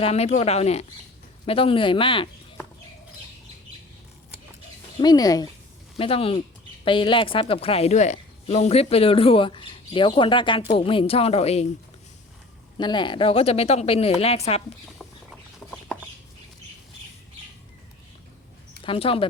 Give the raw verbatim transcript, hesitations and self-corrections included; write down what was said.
ทำให้พวกเราเนี่ย ไม่ต้องเหนื่อยมาก ไม่เหนื่อย ไม่ต้องไปแลก sub กับใครด้วย ลงคลิปไปรัวๆเดี๋ยวคนรักการปลูกมาเห็นช่องเราเอง นั่นแหละ เราก็จะไม่ต้องไปเหนื่อยแลก sub ทำช่องแบบ